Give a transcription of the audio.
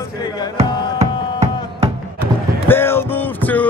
They'll move to.